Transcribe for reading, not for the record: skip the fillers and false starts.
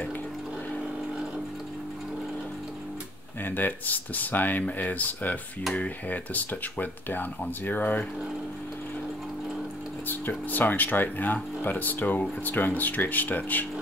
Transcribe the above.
And that's the same as if you had the stitch width down on 0. It's sewing straight now, but it's doing the stretch stitch.